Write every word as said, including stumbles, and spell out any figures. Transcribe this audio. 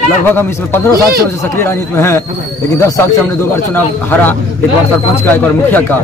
लगभग हम इसमें पंद्रह साल से सक्रिय राजनीति में हैं, लेकिन दस साल से हमने दो बार चुनाव हारा, एक बार सरपंच का, एक बार मुखिया का।